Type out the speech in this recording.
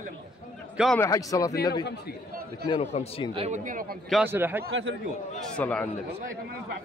كام يا حق صلاة النبي؟ 52. 52 دقيقة. كاسر يا حق؟ كاسر جود. الصلاة على النبي. والله كمان ينفع.